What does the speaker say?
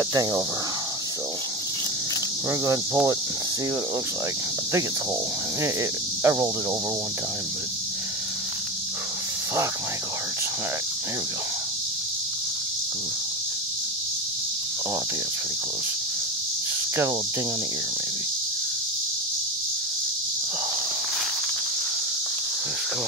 That thing over. So we're gonna go ahead and pull it and see what it looks like. I think it's whole. I mean, I rolled it over one time, but fuck, my ankle hurts. All right, here we go. Ooh. Oh, I think that's pretty close. Just got a little ding on the ear, maybe. Oh. Let's go.